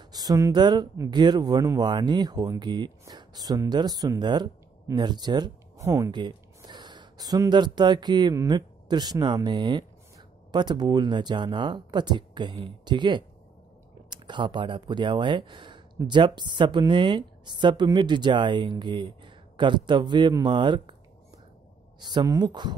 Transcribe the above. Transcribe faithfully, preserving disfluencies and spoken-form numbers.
सुंदर गिर वनवानी होंगी, सुंदर सुंदर निर्झर होंगे। सुंदरता की मृग तृष्णा में पथ भूल न जाना पथिक कहीं। ठीक है, खा पाठ आपको दिया हुआ है। जब सपने सब मिट जाएंगे, कर्तव्य मार्ग सम्मुख।